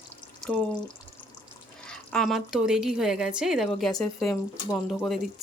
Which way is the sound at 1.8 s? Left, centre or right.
Centre.